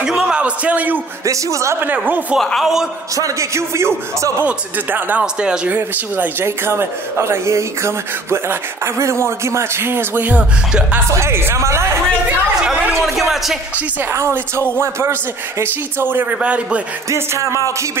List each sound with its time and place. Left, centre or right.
0.0 s a sound: centre
1.2 s speech: right
2.3 s speech: centre
3.2 s speech: right
4.5 s speech: right
5.2 s speech: centre
5.7 s speech: right
12.3 s speech: centre
13.0 s speech: centre
14.1 s speech: right
16.3 s speech: centre
17.1 s speech: right